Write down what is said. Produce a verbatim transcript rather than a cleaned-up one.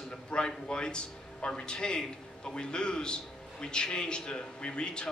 And the bright whites are retained, but we lose, we change the, we retone.